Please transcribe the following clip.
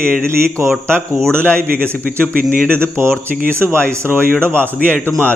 ഈ കോട്ട കൂടുതലായി വികസിപ്പിച്ചു. പിന്നീട് ഇത് പോർച്ചുഗീസ് വൈസ്രോയിയുടെ വസതിയായിട്ട് മാറി.